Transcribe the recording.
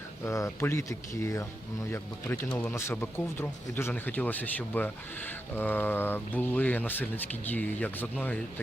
Політики, ну, якби притягнули на себе ковдру, і дуже не хотілося, щоб були насильницькі дії як з одної, так.